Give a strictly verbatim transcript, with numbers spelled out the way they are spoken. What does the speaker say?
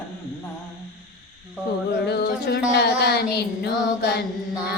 పొగుడుచుండగా నిన్ను గన్నా.